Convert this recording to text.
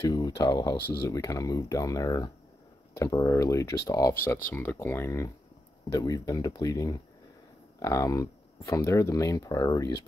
Two tile houses that we kind of moved down there temporarily just to offset some of the coin that we've been depleting. From there, the main priority is